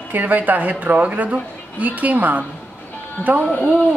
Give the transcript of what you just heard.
Que ele vai estar retrógrado e queimado. Então, o